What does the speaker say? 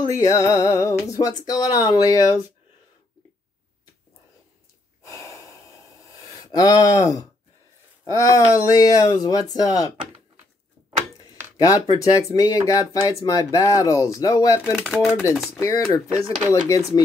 Leos. What's going on, Leos? Oh, Leos, what's up? God protects me and God fights my battles. No weapon formed in spirit or physical against me.